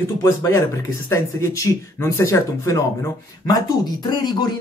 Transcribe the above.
Tu puoi sbagliare perché se stai in Serie C non sei certo un fenomeno, ma tu di tre rigori.